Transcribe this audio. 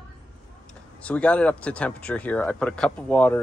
So we got it up to temperature here. I put a cup of water